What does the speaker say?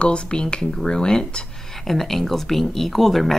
Angles being congruent and the angles being equal, they're